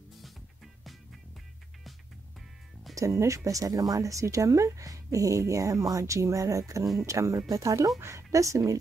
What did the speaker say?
ትንሽ በሰል ማለት ሲጀምር ይሄ የማጂ መረቅን ጨምርበታለሁ። ደስ የሚል።